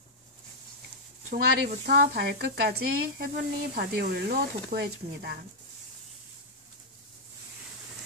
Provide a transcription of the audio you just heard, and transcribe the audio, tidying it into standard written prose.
종아리부터 발끝까지 헤븐리 바디 오일로 도포해줍니다.